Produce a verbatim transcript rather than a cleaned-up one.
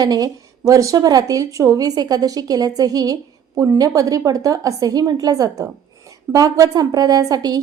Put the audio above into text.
वर्षभरातील चोवीस एकादशी केल्याचंही पुण्यपदरी पडतं असंही म्हटलं जातं. भागवत संप्रदायासाठी.